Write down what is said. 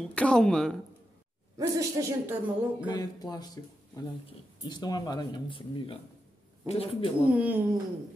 Calma. Mas esta gente está maluca. Meia de plástico. Olha aqui. Isto não é uma aranha, é uma formiga. Queres comê-la?